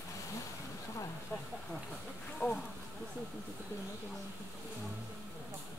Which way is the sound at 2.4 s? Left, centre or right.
Left.